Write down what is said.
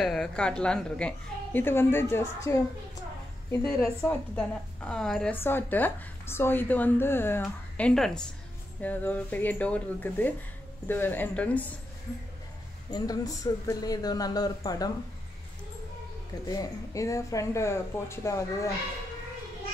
காட்டலான் இருக்கேன். இது வந்து ஜஸ்ட்டு இது ரெசார்ட் தானே, ரெசார்ட்டு. ஸோ இது வந்து என்ட்ரன்ஸ், அது ஒரு பெரிய டோர் இருக்குது. இது என்ட்ரன்ஸ். இதுலேயே ஏதோ நல்ல ஒரு படம் இருக்குது. இது ஃப்ரெண்டு போச்சில் வந்து.